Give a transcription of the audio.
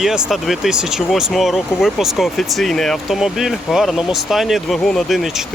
Фієста 2008 року випуску, офіційний автомобіль в гарному стані, двигун 1,4.